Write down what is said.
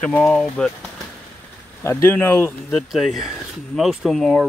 Them all, but I do know that most of them are